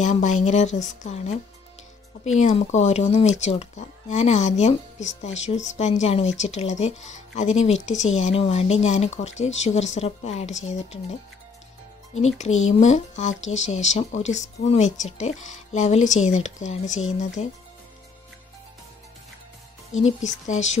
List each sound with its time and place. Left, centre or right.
0.0 s speech: left
12.4 s speech: left
20.4 s speech: left